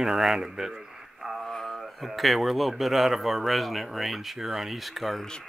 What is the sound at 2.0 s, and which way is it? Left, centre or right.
A man's voice, centre.